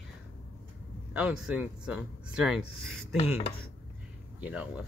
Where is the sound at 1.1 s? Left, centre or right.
Centre.